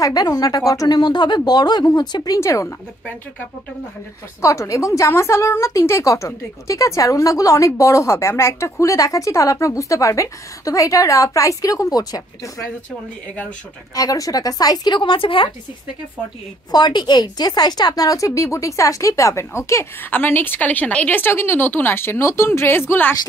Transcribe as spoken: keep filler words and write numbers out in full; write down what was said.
থাকবেন। ওড়নাটা কটনের মধ্যে হবে, বড় এবং হচ্ছে প্রিন্টের ওড়না। প্যান্টের কাপড়টা কিন্তু hundred percent cotton এবং জামা সালোয়ার ওড়না তিনটাই কটন, ঠিক আছে। আর ওড়নাগুলো অনেক বড় হবে, আমরা একটা খুলে দেখাচ্ছি তাহলে আপনারা বুঝতে পারবেন। তো ভাই এটার প্রাইস কিরকম পড়ছে? এটার প্রাইস হচ্ছে অনলি এগারোশো টাকা। এগারোশো টাকা। সাইজ কিরকম আছে ভাইয়া? থার্টি সিক্স থেকে forty eight. Forty eight, যে সাইজটা আপনারা হচ্ছে বি বুটিক্সে আসলেই পাবেন। ওকে, আমরা নেক্সট কালেকশন। এই ড্রেসটাও কিন্তু নতুন আসছে, নতুন ড্রেসগুলো আসলে।